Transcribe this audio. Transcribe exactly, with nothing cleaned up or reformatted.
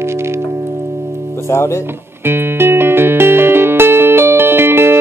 Without it.